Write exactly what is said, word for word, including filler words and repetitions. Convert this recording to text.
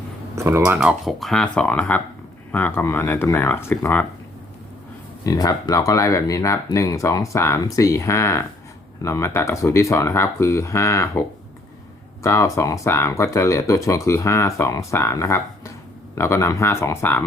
ผลรางวัลออกหกห้าสองนะครับห้าก็มาในตำแหน่งหลักสิบนะครับ นี่นะครับ เราก็ไล่แบบนี้นะครับหนึ่งสองสามสี่ห้า เรามาตัดกับสูตรที่สองนะครับ คือห้าหก เก้าสองสามก็จะเหลือตัวชนคือห้าสองสามนะครับ เราก็นำห้าสองสาม